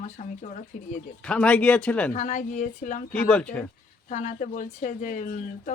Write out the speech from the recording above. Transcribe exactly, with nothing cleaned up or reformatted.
আমার স্বামীকে ওরা ফিরিয়ে দেবে। থানায় গিয়েছিলেন? থানায় গিয়েছিলাম। কি বলছে? থানাতে বলছে যে উম, তো।